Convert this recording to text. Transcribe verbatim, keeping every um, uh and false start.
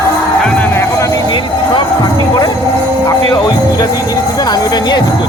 না না না, এখন আমি নিয়ে নিচ্ছি সব সার্চিং করে। আপনি ওই দুইটা দিয়ে জিনিস দিবেন, আমি ওইটা নিয়ে।